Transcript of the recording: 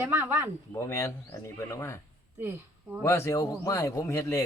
มาว่าน บ่แม่นอันนี้เพิ่นเอามา ติ ว่าสิเอามาให้ผมเฮ็ดเลข